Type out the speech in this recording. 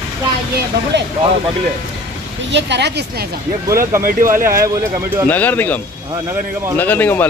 क्या ये बगुले? हाँ, बगले। तो ये करा किसने ऐसा? ये बोले कमेटी वाले आए, बोले कमेटी वाले। नगर निगम। हाँ, नगर निगम। नगर निगम वाले।